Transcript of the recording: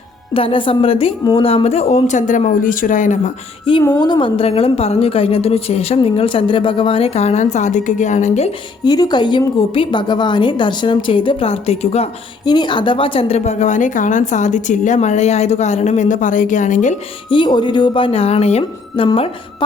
ധനസമൃദ്ധി, മൂന്നാമത് ഓം ചന്ദ്രമൗലീശ്വരായ നമ. ഈ മൂന്ന് മന്ത്രങ്ങളും പറഞ്ഞു കഴിഞ്ഞതിനു ശേഷം നിങ്ങൾ ചന്ദ്രഭഗവാനെ കാണാൻ സാധിക്കുകയാണെങ്കിൽ ഇരു കൈയും കൂപ്പി ഭഗവാനെ ദർശനം ചെയ്ത് പ്രാർത്ഥിക്കുക. ഇനി അഥവാ ചന്ദ്രഭഗവാനെ കാണാൻ സാധിച്ചില്ല, മഴയായതു കാരണം എന്ന് പറയുകയാണെങ്കിൽ ഈ 1 രൂപ നാണയം നമ്മൾ